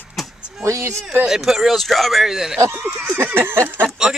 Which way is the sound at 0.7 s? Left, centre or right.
Right.